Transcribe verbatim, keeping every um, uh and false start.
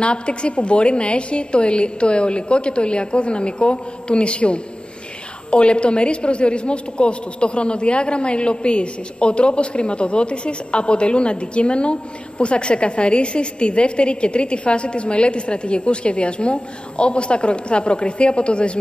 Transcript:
Ανάπτυξη που μπορεί να έχει το, το αιωλικό και το ηλιακό δυναμικό του νησιού. Ο λεπτομερής προσδιορισμός του κόστους, το χρονοδιάγραμμα υλοποίησης, ο τρόπος χρηματοδότησης αποτελούν αντικείμενο που θα ξεκαθαρίσει στη δεύτερη και τρίτη φάση της μελέτης στρατηγικού σχεδιασμού, όπως θα προκριθεί από το